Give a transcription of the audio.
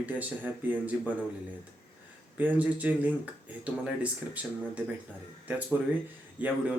अशा ह्या PNG बनवलेले आहेत. PNGचे लिंक हे तुम्हाला डिस्क्रिप्शनमध्ये भेटणार आहे. त्याचपूर्वी या व्हिडिओ.